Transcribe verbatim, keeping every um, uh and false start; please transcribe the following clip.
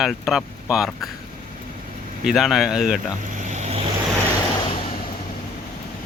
Ultra park ഇതാണ് അത് കേട്ടോ.